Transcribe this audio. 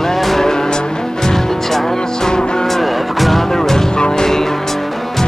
The time's over, I've got a red flame.